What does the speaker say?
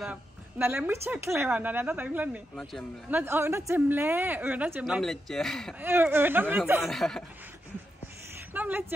นั่นแหละไม่ใช่เคลว่ะนั่นแหละตั้งแต่เพื่อนนี่ น่าเจมเลย น่าเจมเล่น่าเจมเล่ น้ำเล็กเจ น้ำเล็กเจ น้ำเล็กเจ.